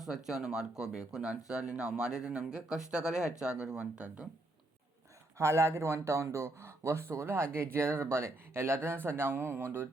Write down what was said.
ಸ್ವಚ್ಛವನ್ನು ಮಾಡ್ಕೋಬೇಕು. ನಂತರದಲ್ಲಿ ನಾವು ಮಾಡಿದರೆ ನಮಗೆ ಕಷ್ಟಗಳೇ ಹೆಚ್ಚಾಗಿರುವಂಥದ್ದು. ಹಾಳಾಗಿರುವಂಥ ಒಂದು ವಸ್ತುಗಳು ಹಾಗೆ ಜೇಡರ ಬಲೆ ಎಲ್ಲದನ್ನು ಸಹ ನಾವು ಒಂದು.